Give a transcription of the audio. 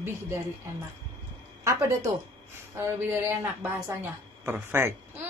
Lebih dari enak. Apa deh tuh? Kalau lebih dari enak bahasanya? Perfect.